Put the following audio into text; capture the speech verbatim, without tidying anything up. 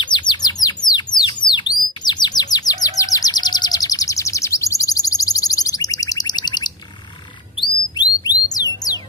(no speech)